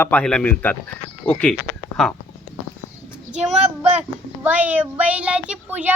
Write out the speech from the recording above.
पाहायला मिळतात. ओके, हां. जेव्हा बैलाची पूजा.